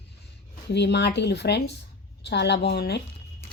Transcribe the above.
ఇవి మాటీలు ఫ్రెండ్స్, చాలా బాగున్నాయి.